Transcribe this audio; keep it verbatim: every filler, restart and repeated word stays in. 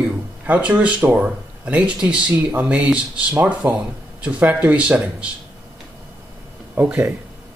You how to restore an H T C Amaze smartphone to factory settings. Okay.